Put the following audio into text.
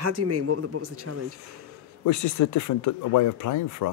How do you mean? What was the challenge? Well, it's just a different way of playing for us.